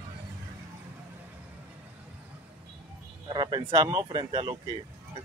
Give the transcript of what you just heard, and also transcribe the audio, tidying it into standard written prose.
Para pensarnos frente a lo que